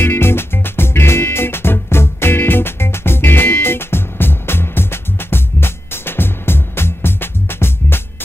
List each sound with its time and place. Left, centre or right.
0.0 s music: left